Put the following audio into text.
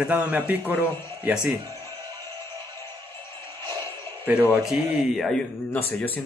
Enfrentándome a Piccolo y así. Pero aquí hay, no sé, yo siento.